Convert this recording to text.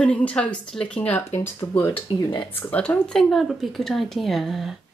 Burning toast licking up into the wood units, because I don't think that would be a good idea.